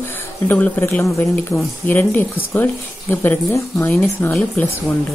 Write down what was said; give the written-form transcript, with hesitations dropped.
ரெண்டு உள்ள பெருக்கலாம். அப்போ என்ன கிடைக்கும்? 2 எக்ஸ் ஸ்கொயர், இங்கே பெருங்க, மைனஸ் 4 ப்ளஸ் 1.